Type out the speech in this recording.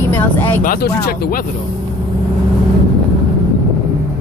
Females' eggs. But I thought you checked the weather though.